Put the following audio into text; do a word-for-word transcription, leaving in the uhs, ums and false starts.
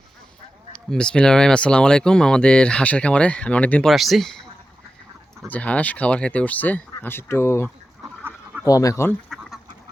বিসমিল্লাহির রহমানির রহিম, আসসালামু আলাইকুম। আমাদের হাঁসের খামারে আমি অনেকদিন পর আসছি। যে হাঁস খাবার খেতে উঠছে, হাঁস একটু কম এখন।